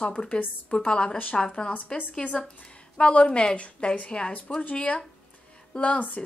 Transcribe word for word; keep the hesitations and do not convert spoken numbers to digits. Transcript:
Só por, por palavra-chave para nossa pesquisa. Valor médio, dez reais por dia. Lances.